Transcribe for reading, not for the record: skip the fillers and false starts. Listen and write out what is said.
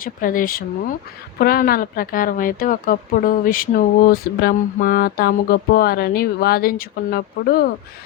ప్రదేశము. పురాణాల ప్రకారం అయితే ఒకప్పుడు విష్ణువు, బ్రహ్మ తాము గొప్పవారని వాదించుకున్నప్పుడు.